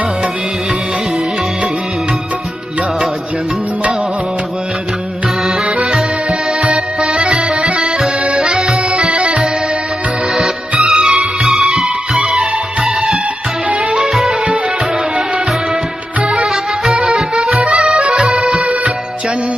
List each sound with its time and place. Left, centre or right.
5.6 s music: right
7.2 s music: right
8.5 s accordion: centre
8.9 s music: right
10.8 s music: right
11.2 s music: centre
14.0 s music: centre
16.2 s music: right
16.5 s music: centre
17.9 s accordion: right